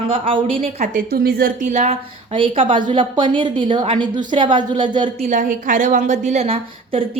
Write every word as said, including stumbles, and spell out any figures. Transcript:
आवडीने खाते. तुम्ही जर तिला एका बाजूला पनीर दिलं आणि दुसऱ्या बाजूला जर तिला हे खारं वांगं दिलं ना, तर ती.